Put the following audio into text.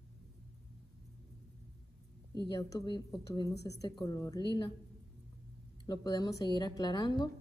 Y ya obtuvimos este color lila. Lo podemos seguir aclarando.